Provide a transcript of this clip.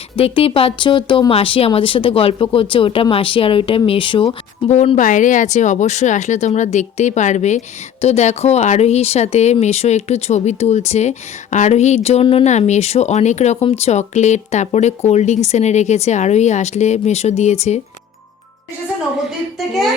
দেখতেই পাচ্ছ তো মাসি আমাদের সাথে গল্প করছে, ওটা মাসি আর ওইটা মেশো। বোন বাইরে আছে, অবশ্যই আসলে তোমরা দেখতেই পারবে। তো দেখো আরোহীর সাথে মেশো একটু ছবি তুলছে। আরোহীর জন্য না মেশো অনেক রকম চকলেট, তারপরে কোল্ড ড্রিঙ্কস এনে রেখেছে, আরোহী আসলে মেশো দিয়েছে। এসেছে নবদ্বীপ থেকে।